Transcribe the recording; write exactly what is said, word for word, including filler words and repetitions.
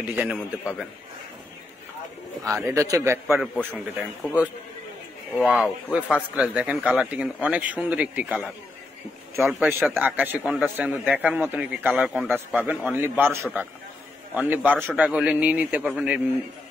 ডিজাইনের মধ্যে পাবেন। আর এটা হচ্ছে ব্যাকপার্টের পোর্শনটি দেখেন, খুবই ওয়াও, খুবই ফার্স্ট ক্লাস। দেখেন কালারটি কিন্তু অনেক সুন্দর একটি কালার, জলপাইয়ের সাথে আকাশি কন্ট্রাস্ট কিন্তু দেখার মতন একটি কালার কন্ট্রাস্ট পাবেন। অনলি বারোশো টাকা, অনলি বারোশো টাকা হলে নিয়ে নিতে পারবেন। এর।